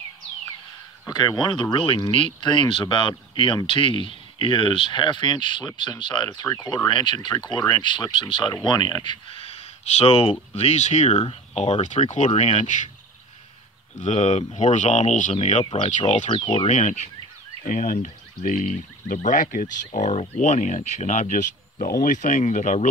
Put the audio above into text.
Okay, one of the really neat things about EMT is half inch slips inside of 3/4 inch and 3/4 inch slips inside of 1 inch. So these here are 3/4 inch. The horizontals and the uprights are all 3/4 inch, and the brackets are 1 inch. And I've just, the only thing that I really